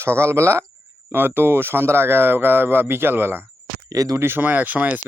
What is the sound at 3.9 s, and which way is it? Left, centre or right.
Speech, right.